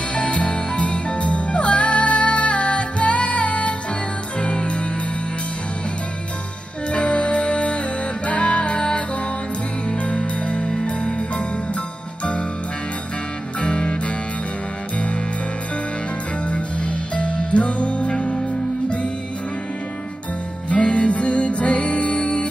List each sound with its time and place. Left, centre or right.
0.1 s music: left
6.9 s music: left
13.6 s music: left
16.4 s music: left
20.7 s music: left